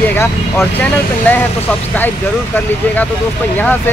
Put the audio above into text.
और चैनल पर नए हैं तो सब्सक्राइब जरूर कर लीजिएगा। तो दोस्तों यहाँ से।